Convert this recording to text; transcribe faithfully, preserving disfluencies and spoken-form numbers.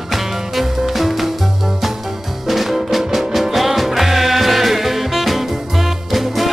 Con Freddy.